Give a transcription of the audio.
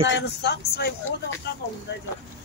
Наверное, сам своим ходом автономно дойдет.